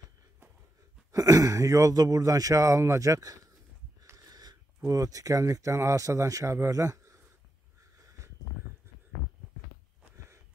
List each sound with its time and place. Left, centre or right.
1.1 s speech: right
4.2 s a sound: right
4.8 s speech: right